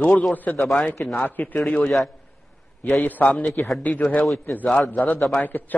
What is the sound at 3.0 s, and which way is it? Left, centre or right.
A man's voice, left.